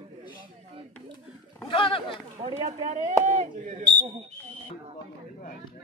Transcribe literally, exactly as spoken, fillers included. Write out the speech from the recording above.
बढ़िया प्यारे।